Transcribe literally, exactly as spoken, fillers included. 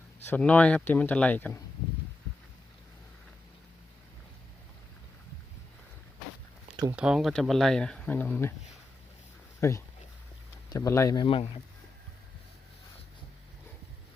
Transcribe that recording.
ส่วนน้อยครับที่มันจะไล่กัน ถุงท้องก็จะบะไลนะแม่นมเนี่ย เฮ้ย จะบะไลไหมมั่งครับ